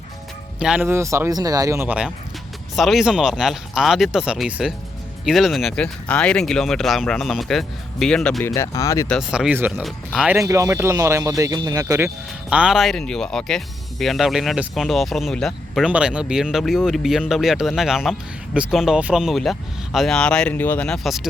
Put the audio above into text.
ഞാനിത് സർവീസിന്റെ കാര്യമൊന്ന് പറയാം. സർവീസ് എന്ന് പറഞ്ഞാൽ ആദ്യത്തെ സർവീസ് ഇതിൽ നിങ്ങൾക്ക് 1000 കിലോമീറ്റർ ആകുമ്പോഴാണ് നമുക്ക് BMW-ന്റെ ആദ്യത്തെ സർവീസ് വരുന്നത്. 1000 കിലോമീറ്ററിലെന്ന് പറയുമ്പോഴത്തേക്കും നിങ്ങൾക്കൊരു 6000 രൂപ. Okay, BMW-ന് discount ഓഫറൊന്നുമില്ല. ഇപ്പോഴും പറയുന്നത് BMW ഒരു BMW ആയിട്ട് തന്നെ കാണണം, ഡിസ്കൗണ്ട് ഓഫറൊന്നുമില്ല. അതിന് 6000 രൂപ തന്നെ ഫസ്റ്റ്.